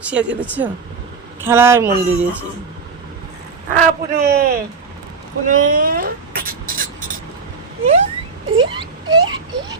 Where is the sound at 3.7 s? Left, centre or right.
Right.